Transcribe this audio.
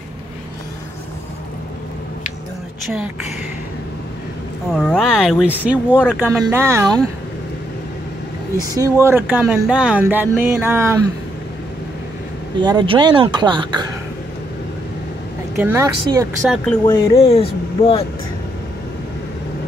Gonna check. All right, we see water coming down. We see water coming down. That means we got a drain on clock. I cannot see exactly where it is, but